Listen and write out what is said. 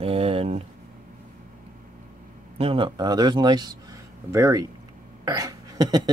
And no, there's a nice, very.